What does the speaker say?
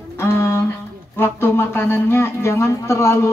Waktu makanannya jangan terlalu.